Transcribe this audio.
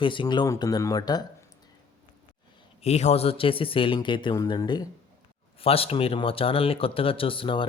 ఫేసింగ్లో ఉంటుందన్నమాట. ఈ హౌస్ వచ్చేసి సేలింగ్ అయితే ఉందండి. ఫస్ట్ మీరు మా ఛానల్ని కొత్తగా చూస్తున్న వారు.